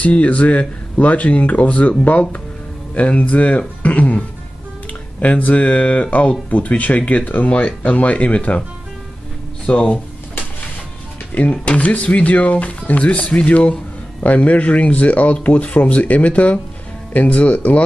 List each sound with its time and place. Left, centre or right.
0.0 s speech: left
5.2 s speech: left
9.7 s speech: left
11.5 s speech: left